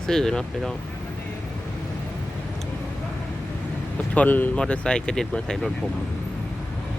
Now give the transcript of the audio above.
ซื่อเนาะพี่น้อง ก็ชนมอเตอร์ไซค์กระเด็นมาใส่รถผม